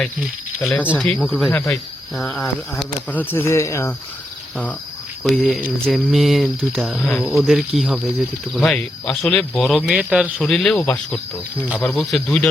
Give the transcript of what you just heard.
আচ্ছা, তাহলে উঠি। মুকুল ভাই। হ্যাঁ ভাই। আর আর ব্যাপার হচ্ছে যে ওই যে মেয়ে দুইটা, ওদের কি হবে যদি একটু বলেন। ভাই আসলে বড় মেয়েটার শরীরেও বাস করতো, আবার বলছে দুইটা।